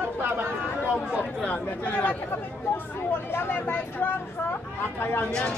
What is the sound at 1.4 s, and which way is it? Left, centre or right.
Speech, left.